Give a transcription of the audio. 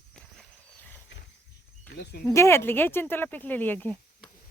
लसूण. घे, यातली घ्यायची ना तुला पिकलेली एक घे.